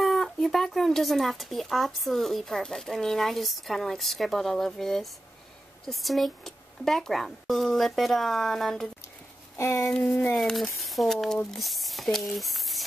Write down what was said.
Now, your background doesn't have to be absolutely perfect. I mean, I just kind of like scribbled all over this just to make a background. Flip it on under and then fold the space.